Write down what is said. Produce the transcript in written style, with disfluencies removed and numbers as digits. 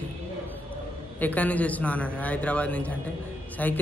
ఎక్కడి నుంచి వచ్చినావు అన్నాడు. హైదరాబాద్ నుంచి అంటే సైకిల్.